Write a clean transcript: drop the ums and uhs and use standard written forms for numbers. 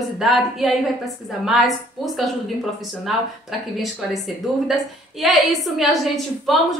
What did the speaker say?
E aí vai pesquisar mais, busca a ajuda de um profissional para que venha esclarecer dúvidas. E é isso, minha gente, vamos